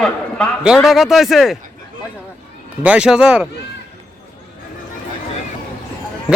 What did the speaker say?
গরুটা কত হয়েছে? 22,000।